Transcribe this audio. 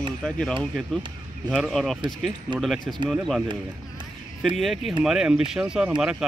मिलता है कि राहु केतु घर और ऑफिस के नोडल एक्सिस में उन्हें बांधे हुए हैं। फिर ये है कि हमारे एम्बिशंस और हमारा।